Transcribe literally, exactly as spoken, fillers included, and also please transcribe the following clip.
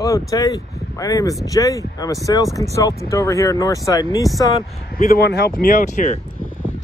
Hello, Tay. My name is Jay. I'm a sales consultant over here at Northside Nissan. Be the one helping you out here.